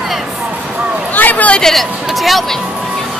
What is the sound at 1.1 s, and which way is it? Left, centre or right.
Speech, left.